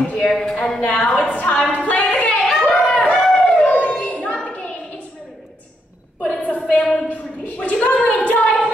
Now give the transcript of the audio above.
Dear, and now it's time to play the game. Not the game, it's really late. But it's a family tradition. Would you go away and die,